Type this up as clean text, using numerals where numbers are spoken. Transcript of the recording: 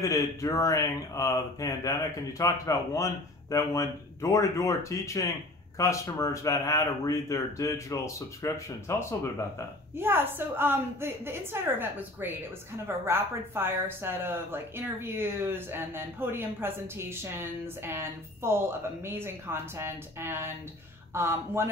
Pivoted during the pandemic, and you talked about one that went door-to-door teaching customers about how to read their digital subscription. Tell us a little bit about that. Yeah, so the Insider event was great. It was kind of a rapid fire set of like interviews and then podium presentations and full of amazing content. And one